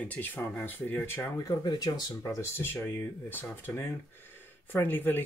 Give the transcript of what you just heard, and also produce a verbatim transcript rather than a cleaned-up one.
Vintage Farmhouse Video Channel. We've got a bit of Johnson Brothers to show you this afternoon. Friendly Village.